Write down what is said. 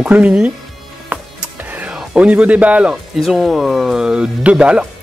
Donc le mini, au niveau des balles, ils ont deux balles.